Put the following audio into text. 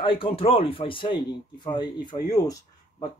I control if I sailing, if I use, but.